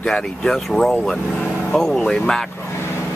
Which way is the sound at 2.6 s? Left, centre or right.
Left.